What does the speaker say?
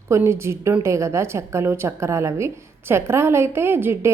కొన్ని జిడ్డు ఉంటాయి కదా చెక్కలు చక్రాలు, అవి చక్రాలు అయితే జిడ్డు.